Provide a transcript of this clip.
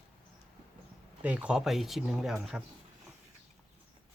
ได้ขอไปชิ้นหนึ่งแล้วนะครับ